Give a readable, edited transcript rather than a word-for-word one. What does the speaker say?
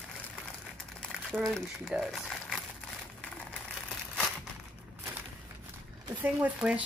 Surely she does. The thing with Wish